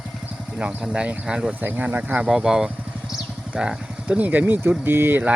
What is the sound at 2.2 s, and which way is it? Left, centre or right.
Speech, centre.